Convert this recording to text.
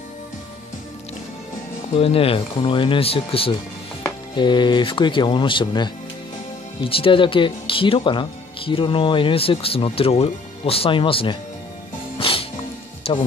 これね、この NSX、福井県大野市でもね、1台だけ黄色かな、黄色の NSX 乗ってるおっさんいますね。多分。